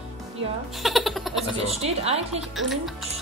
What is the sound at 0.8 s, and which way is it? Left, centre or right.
Speech, centre.